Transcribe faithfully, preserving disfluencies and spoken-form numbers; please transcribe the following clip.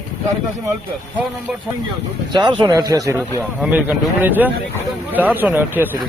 ચાર એકાસીમાં અલ્પેશ. છ નંબર. ચારસો ને અઠ્યાસી રૂપિયા. અમેરિકન ડુંગળી છે, ચારસો ને અઠ્યાસી.